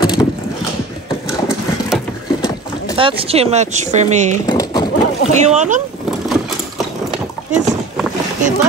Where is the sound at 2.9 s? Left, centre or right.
Centre.